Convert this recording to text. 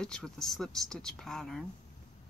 With a slip stitch pattern.